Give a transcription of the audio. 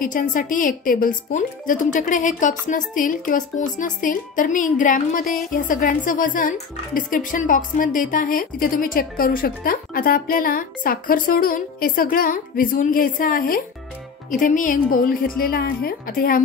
बाकीच्यांसाठी 1 tablespoon. जर तुमच्याकडे हे cups नसतील किंवा स्पून्स नसतील तर मी ग्रॅममध्ये या सगळ्यांचं वजन डिस्क्रिप्शन बॉक्समध्ये देत आहे, तिथे तुम्ही चेक करू शकता. आता आपल्याला साखर सोडून हे सगळं भिजवून घ्यायचं आहे. इथे मी एक बाउल घेतलेला आहे. आता.